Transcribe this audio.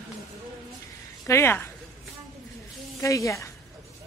ꯀꯔꯤ? ꯀꯩꯒꯤ?